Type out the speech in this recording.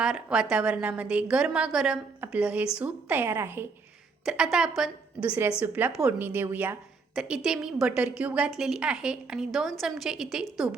वातावरणामध्ये गरमागरम आपलं हे सूप तयार आहे. तर आता आपण दुसऱ्या सूपला फोडणी देऊया. तर इथे मी बटर क्यूब घातलेली आहे आणि 2 चमचे इथे तूप.